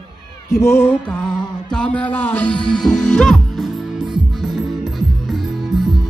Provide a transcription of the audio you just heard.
Ke bo ka tamela.